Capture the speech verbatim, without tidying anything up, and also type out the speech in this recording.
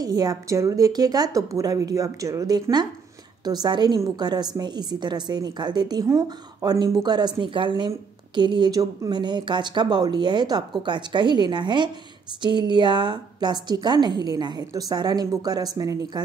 ये आप ज़रूर देखिएगा, तो पूरा वीडियो आप ज़रूर देखना। तो सारे नींबू का रस मैं इसी तरह से निकाल देती हूँ। और नींबू का रस निकालने के लिए जो मैंने कांच का बाउल लिया है, तो आपको कांच का ही लेना है, स्टील या प्लास्टिक का नहीं लेना है। तो सारा नींबू का रस मैंने निकाल।